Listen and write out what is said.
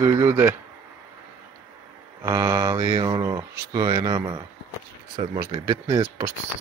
Ljude, ali ono što je nama sad možda i bitnije, pošto se